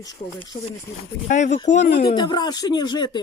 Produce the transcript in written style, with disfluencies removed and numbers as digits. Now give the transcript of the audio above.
Школи, якщо ви не згідні, поїдете. Я і виконую. Будете в Рашині жити.